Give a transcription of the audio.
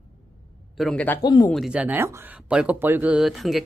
이런 게 다 꽃몽울이잖아요. 뻘긋뻘긋한 게.